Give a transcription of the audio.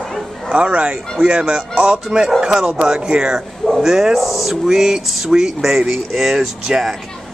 All right, we have an ultimate cuddlebug here. This sweet, sweet baby is Jack.